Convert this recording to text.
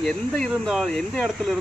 எந்த இடத்துல.